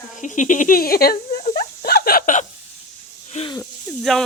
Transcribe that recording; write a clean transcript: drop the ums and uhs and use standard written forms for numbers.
জামা।